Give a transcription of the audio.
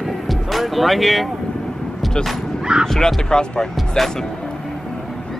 From right here, just shoot at the crossbar. It's that simple.